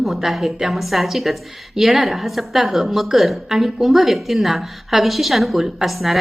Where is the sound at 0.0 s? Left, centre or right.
Centre.